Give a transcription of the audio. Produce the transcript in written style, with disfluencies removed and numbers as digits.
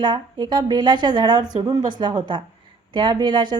एका बेलाच्या झाडावर चढून बसला होता. त्या बेलाच्या.